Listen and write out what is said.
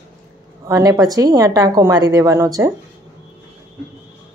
અને પછી અહીંયા ટાંકો મારી દેવાનો છે.